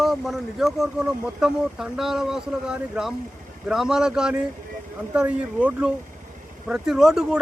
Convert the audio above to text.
మన నియోజకవర్గంలో మొత్తము తండాల వాసులు కానీ గ్రామాలకు కానీ అంతా ఈ రోడ్లు ప్రతి రోడ్డు కూడా.